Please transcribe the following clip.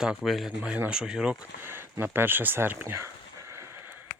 Так вигляд має наш огірок на 1 серпня.